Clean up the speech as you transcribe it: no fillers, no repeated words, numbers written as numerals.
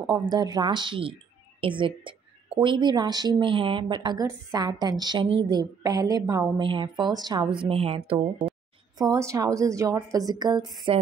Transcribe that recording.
Of the राशि is it, कोई भी राशि में है, बट अगर सैटर्न शनिदेव पहले भाव में है, फर्स्ट हाउस में है, तो first house is your physical self.